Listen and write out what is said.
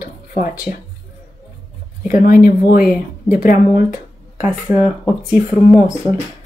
Face. Adică nu ai nevoie de prea mult ca să obții frumosul.